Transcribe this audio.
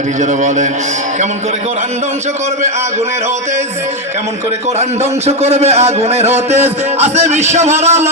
বলেন, কেমন করে কোরআন ধ্বংস করবে আগুনের তেজ, কেমন করে কোরআন ধ্বংস করবে আগুনের তেজ, আছে বিশ্ব ভরা।